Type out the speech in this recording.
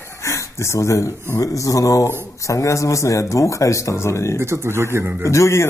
で、それで、そのサングラス娘はどう返したの、それに。で、ちょっと上機嫌なんだよ。上機嫌。